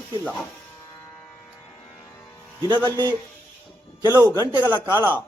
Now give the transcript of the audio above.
ಇಲ್ಲ. ದಿನದಲ್ಲಿ ಕೆಲವು ಗಂಟೆಗಳ ಕಾಲ.